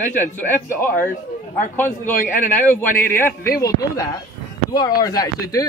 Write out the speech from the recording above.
Vision. So if the otters are constantly going in and out of one area, they will know that. So what otters actually do